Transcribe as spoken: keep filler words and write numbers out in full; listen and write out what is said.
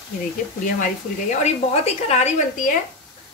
ये देखिए पूड़ी हमारी फूल गई है और ये बहुत ही करारी बनती है।